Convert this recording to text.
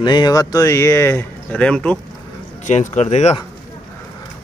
नहीं होगा तो ये RAM to change कर देगा।